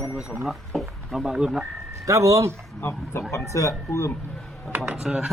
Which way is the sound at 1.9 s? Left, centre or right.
Right.